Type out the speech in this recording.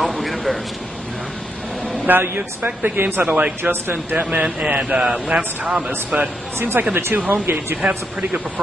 We'll get embarrassed. Now, you expect big games out of like Justin Dentmon and Lance Thomas, but it seems like in the two home games you've had some pretty good performances.